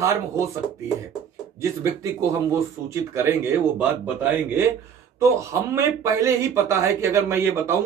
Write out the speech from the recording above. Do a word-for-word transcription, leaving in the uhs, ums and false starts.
Harm हो सकती है। जिस व्यक्ति को हम वो सूचित करेंगे, वो बात बताएंगे, तो हमें पहले ही पता है कि अगर मैं ये बताऊं।